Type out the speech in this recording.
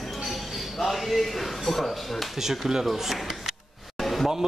Bu kadar. Teşekkürler olsun. Bamba.